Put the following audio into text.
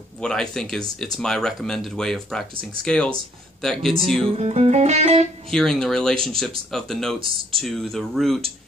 What I think is it's my recommended way of practicing scales. That gets you hearing the relationships of the notes to the root.